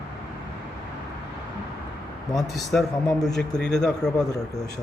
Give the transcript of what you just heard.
Mantisler hamam böcekleriyle de akrabadır arkadaşlar.